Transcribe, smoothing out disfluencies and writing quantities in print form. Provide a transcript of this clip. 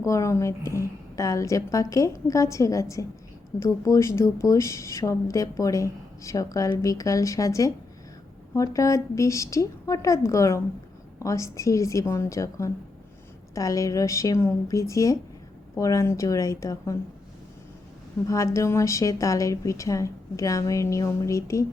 গরমেতে তাল যে পাকে গাছে গাছে, ধুপুস ধুপুস শব্দে পড়ে সকাল বিকাল সাজে। হঠাৎ বৃষ্টি হঠাৎ গরম, অস্থির জীবন যখন, তালের রসে মুখ ভিজিয়ে পরাণ জোড়াই তখন। ভাদ্র মাসে তালের পিঠা গ্রামের নিয়ম রীতি।